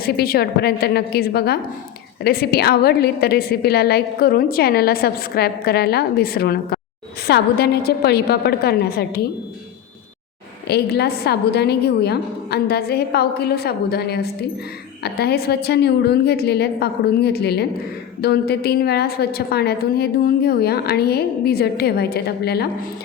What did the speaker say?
Recipe शेवटपर्यंत नक्कीच बघा. रेसिपी आवडली तर रेसिपीला लाईक करून चॅनलला सबस्क्राईब करायला विसरू नका. साबुदाण्याचे पळीपापड करण्यासाठी एक ग्लास साबुदाणे घेऊया. अंदाजे हे पाव किलो साबुदाणे असतील. आता हे स्वच्छ निवडून घेतलेले आहेत, पाकडून घेतलेले आहेत. 2 ते 3 वेळा स्वच्छ पाण्यातून हे धुवून घेऊया आणि हे भिजत ठेवायचे आहेत आपल्याला.